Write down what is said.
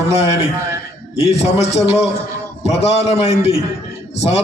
ఉన్నాయని. ఈ సమస్యల్లో ప్రధానమైంది.